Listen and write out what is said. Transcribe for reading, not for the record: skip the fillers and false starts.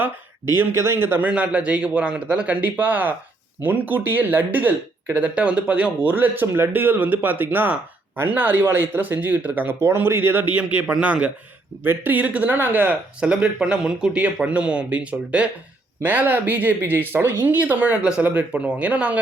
DMK தான் இங்கே தமிழ்நாட்டில் ஜெயிக்க போகிறாங்கன்றதால கண்டிப்பாக முன்கூட்டியே லட்டுகள் கிட்டத்தட்ட வந்து பார்த்தீங்கன்னா 1 லட்சம் லட்டுகள் வந்து பார்த்தீங்கன்னா அண்ணா அறிவாலயத்தில் செஞ்சுக்கிட்டு இருக்காங்க. போன முறை இதே தான் டிஎம்கே பண்ணாங்க. வெற்றி இருக்குதுன்னா நாங்கள் செலிப்ரேட் பண்ண முன்கூட்டியே பண்ணுவோம் அப்படின்னு சொல்லிட்டு மேலே பிஜேபி ஜெயிச்சிட்டாலும் இங்கேயும் தமிழ்நாட்டில் செலிப்ரேட் பண்ணுவாங்க. ஏன்னா நாங்கள்